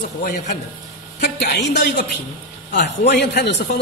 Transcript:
红外线探头，它感应到一个屏啊，红外线探头是放。